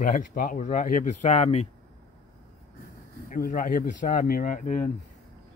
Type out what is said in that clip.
Black spot was right here beside me. It was right here beside me right then.